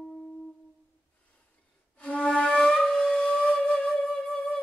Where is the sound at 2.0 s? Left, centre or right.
Left; by 4.6 s centre.